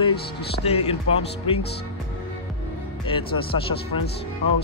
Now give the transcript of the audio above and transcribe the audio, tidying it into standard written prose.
Place to stay in Palm Springs. It's Sasha's friend's house.